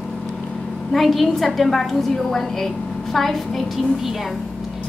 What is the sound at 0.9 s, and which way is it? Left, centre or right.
A woman's voice, centre.